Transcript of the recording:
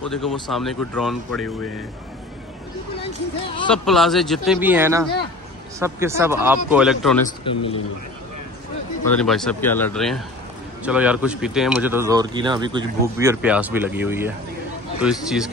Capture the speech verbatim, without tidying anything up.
वो देखो, वो सामने कोई ड्रोन पड़े हुए हैं। सब प्लाजे जितने भी हैं ना, सब के सब आपको इलेक्ट्रॉनिक्स के मिलेंगे। पता नहीं भाई साहब क्या लड़ रहे हैं। चलो यार, कुछ पीते हैं। मुझे तो जोर की ना अभी कुछ भूख भी और प्यास भी लगी हुई है, तो इस चीज़।